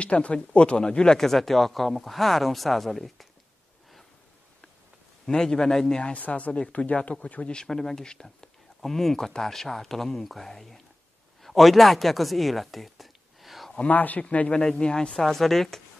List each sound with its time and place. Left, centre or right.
0.0 s speech: left
1.2 s speech: centre
5.2 s speech: centre
6.1 s speech: left
7.6 s speech: centre
13.8 s speech: left
14.7 s speech: centre
15.1 s speech: centre